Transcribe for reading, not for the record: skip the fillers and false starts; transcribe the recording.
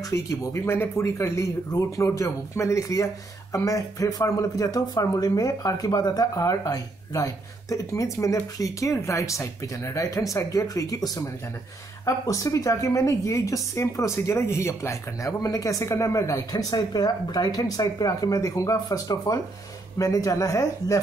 Tree की वो भी मैंने पूरी कर ली, रूट नोड जो है वो भी मैंने लिख लिया। अब मैं फिर फार्मूले पे जाता हूँ, फार्मूले में आर के बाद आता है RI, right, तो it means मैंने ट्री के राइट साइड पे जाना है, right hand side जो है ट्री की उससे मैंने जाना है। अब उससे भी जाके मैंने ये जो सेम प्रोसीजर है यही अप्लाई करना है। अब मैंने कैसे करना है, मैं right hand side पे आके मैं देखूंगा, first of all मैंने जाना है लेफ्ट।